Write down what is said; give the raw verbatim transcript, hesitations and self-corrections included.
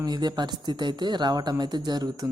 ఇదే పరిస్థితి అయితే రావటం అయితే జరుగుతుంది.